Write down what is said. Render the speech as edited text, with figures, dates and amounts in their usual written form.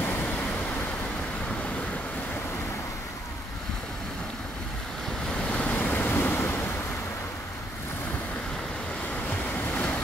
(no speech)